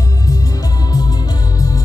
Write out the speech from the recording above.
(no speech)